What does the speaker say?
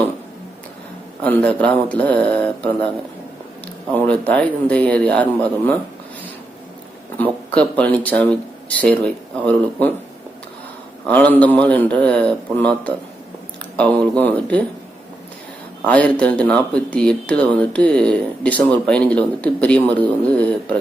அந்த கிராமத்தில் பிறந்தாங்க. அவங்களுடைய தாய் தந்தையர் யாருன்னு பார்த்தோம்னா மொக்க பழனிசாமி சேர்வை அவர்களுக்கும் ஆனந்தம்மாள் என்ற பொன்னாத்தாள் அவங்களுக்கும் வந்துட்டு 1748 வந்துட்டு டிசம்பர் 15 வந்துட்டு பெரிய மருது வந்து.